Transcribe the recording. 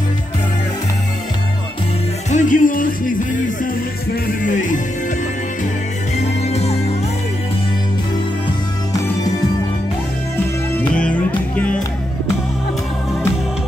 Thank you, Worsley. Thank you so much for having me. Where it began.